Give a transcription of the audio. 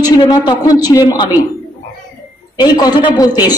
ছিল না, তখন ছিলাম আমি। এই কথাটা বলতে।